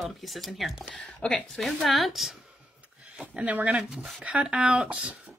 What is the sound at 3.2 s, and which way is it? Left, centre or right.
Speech, right.